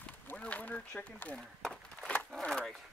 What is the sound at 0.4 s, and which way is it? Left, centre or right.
Speech, left.